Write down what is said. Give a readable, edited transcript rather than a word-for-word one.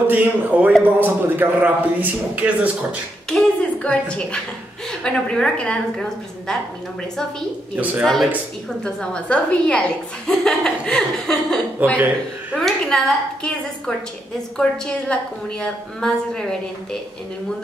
Team, hoy vamos a platicar rapidísimo qué es Descorche. ¿Qué es Descorche? Bueno, primero que nada nos queremos presentar. Mi nombre es Sofi y yo soy Alex. Y juntos somos Sofi y Alex. Okay. Bueno, primero que nada, ¿qué es Descorche? Descorche es la comunidad más irreverente en el mundo.